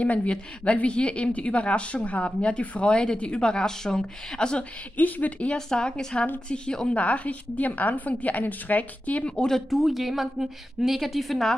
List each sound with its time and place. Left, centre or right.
0.0 s a woman's voice: left
4.9 s a woman's voice: left
5.7 s a woman's voice: centre
7.0 s a woman's voice: left
9.7 s a woman's voice: centre